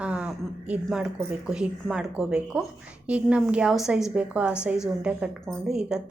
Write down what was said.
ಇದು ಮಾಡ್ಕೋಬೇಕು, ಹಿಟ್ಟು ಮಾಡ್ಕೋಬೇಕು. ಈಗ ನಮ್ಗೆ ಯಾವ ಸೈಜ್ ಬೇಕೋ ಆ ಸೈಜ್ ಉಂಡೆ ಕಟ್ಕೊಂಡು ಈಗ.